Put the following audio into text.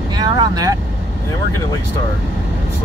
Yeah, around that. And we're getting a late start. It's